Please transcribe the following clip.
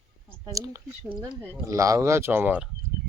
পাতাগুলো কি সুন্দর হয়েছে। লাউ গাছ অমর।